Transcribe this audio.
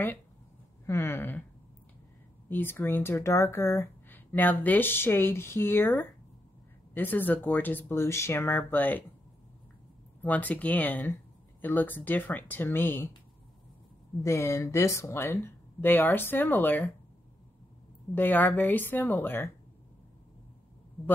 These greens are darker. Now this shade here, this is a gorgeous blue shimmer, but once again, it looks different to me than this one. They are similar. They are very similar.